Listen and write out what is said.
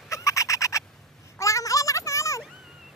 Wala kang ayan, lakas ng alon.